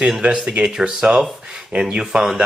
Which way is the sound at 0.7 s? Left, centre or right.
Centre.